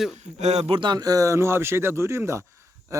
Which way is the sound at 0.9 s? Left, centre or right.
Right.